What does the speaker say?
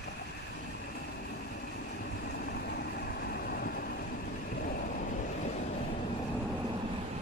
(no speech)